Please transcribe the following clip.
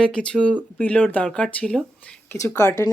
কিছু পিলোর দরকার ছিল, কিছু কার্টেন।